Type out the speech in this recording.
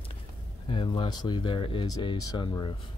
And lastly, there is a sunroof.